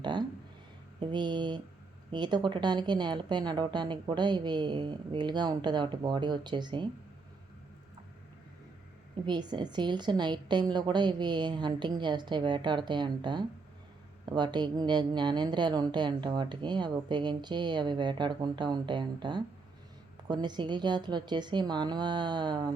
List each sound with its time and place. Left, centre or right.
0.0 s a woman's voice: centre
9.2 s a woman's voice: centre